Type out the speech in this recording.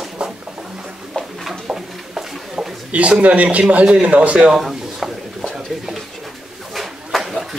이성나님, 김할래님 나오세요.